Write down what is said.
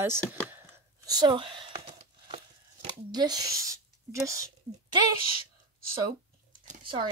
So, dish soap. Sorry.